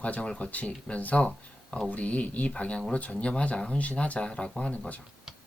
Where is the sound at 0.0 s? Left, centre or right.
Left.